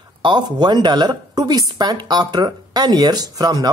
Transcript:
of $1 to be spent after n years from now.